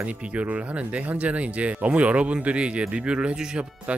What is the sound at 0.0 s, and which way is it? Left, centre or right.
Speech, right.